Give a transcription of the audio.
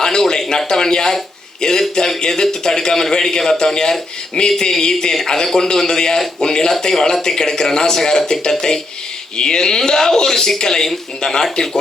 அணு உலை நட்டவன் யார்? எதிர்த்து தடுக்காமல் வேடிக்கை பார்த்தவன் யார்? மீத்தேன் ஈத்தேன் அதை கொண்டு வந்தது யார்? உன் நிலத்தை வளத்தை கெடுக்கிற நாசகார திட்டத்தை. எந்த ஒரு சிக்கலையும் இந்த நாட்டில்.